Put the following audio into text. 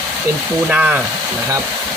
เป็นปูนานะครับ